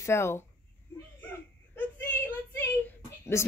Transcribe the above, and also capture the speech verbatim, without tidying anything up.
Fell. Let's see, let's see. This.